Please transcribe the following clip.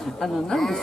なんです。